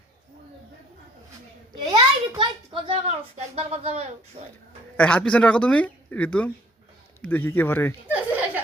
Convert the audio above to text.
এই কই কবজা করছ, একবার কবজা করছ। এই হাত পিছনে রাখো তুমি ঋতু, দেখি কে পারে।